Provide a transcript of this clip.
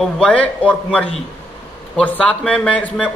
वह और कुंवर जी, और साथ में मैं इसमें।